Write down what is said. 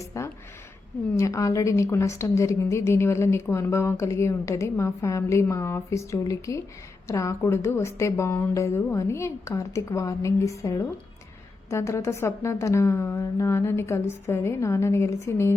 Already నీకు నష్టం జరిగింది, దీనివల్ల నీకు అనుభవం కలిగి ఉంటుంది. మా ఫ్యామిలీ మా ఆఫీస్ జోలికి రాకూడదు, వస్తే బాగుండదు అని కార్తిక్ వార్నింగ్ ఇస్తాడు. దాని తర్వాత స్వప్న తన నాన్నని కలుస్తుంది. నాన్నని కలిసి నేను.